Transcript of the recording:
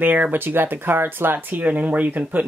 There, but you got the card slots here and then where you can put